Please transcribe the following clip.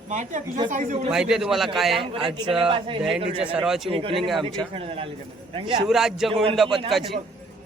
माहिती आहे तुम्हाला काय आहे? आज दहीहंडीच्या सर्वाची ओपनिंग आहे आमच्या शिवराज्य गोविंदा पथकाची.